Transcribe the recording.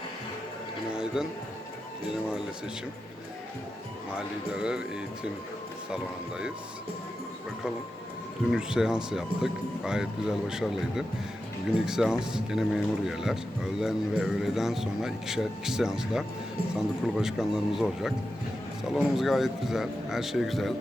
Günaydın. Yenimahalle Seçim Mahalli İdareler Eğitim Salonu'ndayız. Bakalım. Dün 3 seans yaptık. Gayet güzel, başarılıydı. Bugün ilk seans gene memur üyeler. Öğlen ve öğleden sonra iki seansla sandık kurulu başkanlarımız olacak. Salonumuz gayet güzel. Her şey güzel.